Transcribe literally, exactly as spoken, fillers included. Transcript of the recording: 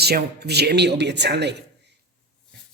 Się w ziemi obiecanej.